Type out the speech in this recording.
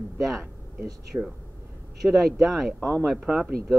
That is true. Should I die, all my property goes.